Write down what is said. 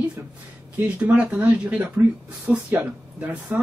qui est justement la tendance, je dirais, la plus sociale, dans le sens